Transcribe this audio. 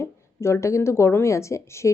জলটা কিন্তু গরমই আছে, সেই।